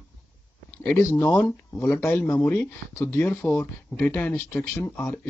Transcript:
It is non-volatile memory, so therefore data and instruction are